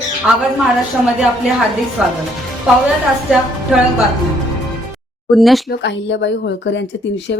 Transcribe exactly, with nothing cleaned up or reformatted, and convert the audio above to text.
आवाज महाराष्ट्रामध्ये आपले हार्दिक स्वागत. पाहुयात आजच्या ठळक बातम्या. पुण्यश्लोक अहिल्याबाई होळकर यांच्या तीनशे.